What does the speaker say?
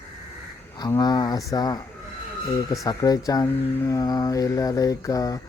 हांगा आसा एक साखळेच्यान येयले जाल्यार एक.